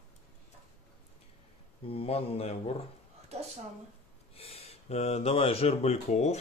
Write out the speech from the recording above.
Маневр. Хто саме? Давай Жербельков.